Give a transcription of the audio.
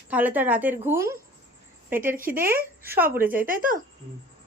তাহলে তার রাতের ঘুম, পেটের খিদে সব উড়ে যায়, তাই তো?